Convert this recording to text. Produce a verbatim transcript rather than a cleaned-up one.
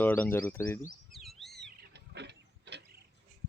అవడం జరుగుతుంది ఇది.